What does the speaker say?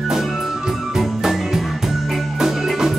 (no speech)